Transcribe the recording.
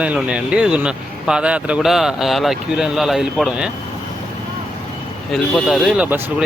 లైన్లు ఉన్నాయండి. ఇది ఉన్న పాదయాత్ర కూడా అలా క్యూ లైన్లో అలా వెళ్ళిపోవడమే, వెళ్ళిపోతారు. ఇలా బస్సులు కూడా.